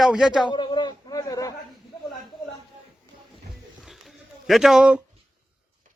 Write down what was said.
ရကြအောင် ရကြအောင်။